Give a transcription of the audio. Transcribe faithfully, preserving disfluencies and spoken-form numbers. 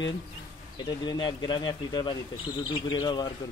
এটা দিবেন এক গ্রাম এক লিটার পানিতে, শুধু দুপুরে ব্যবহার করবেন।